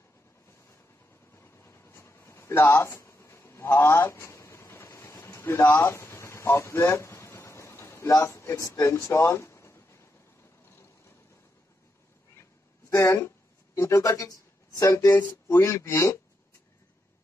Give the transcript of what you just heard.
plus verb plus object plus extension. Then interrogative sentence will be.